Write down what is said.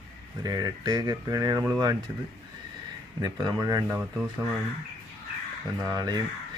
ഒരു 7-8 ഗപ്പികളെയാണ് നമ്മൾ വാങ്ങിച്ചത്. ഇന്നിപ്പോൾ നമ്മൾ രണ്ടാമത്തെ ദിവസമാണ്. അപ്പോൾ നാളെയും.